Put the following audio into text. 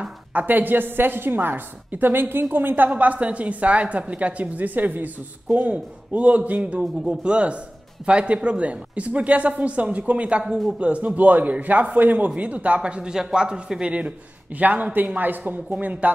Até dia 7 de março. E também quem comentava bastante em sites, aplicativos e serviços com o login do Google Plus vai ter problema. Isso porque essa função de comentar com o Google Plus no Blogger já foi removido, tá? A partir do dia 4 de fevereiro já não tem mais como comentar.